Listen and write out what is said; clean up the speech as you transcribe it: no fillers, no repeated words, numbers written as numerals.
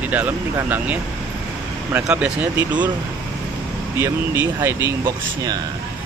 Di dalam di kandangnya mereka biasanya tidur, diem di hiding boxnya.